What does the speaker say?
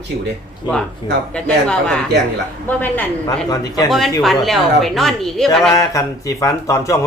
คิวเด้ บ่ ครับ ก็จังว่า แม่นฝันก่อนสิแจ้งนี่ล่ะ บ่แม่นนั่น ฝันก่อนสิแจ้ง บ่แม่นฝันแล้วไปนอนอีกเด้ แต่ว่าคันสิฝันตอนช่วง